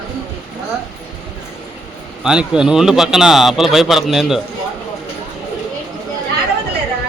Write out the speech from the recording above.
మాణిక్, నువ్వు ఉండు పక్కన, అప్పలు భయపడుతుంది ఏందో.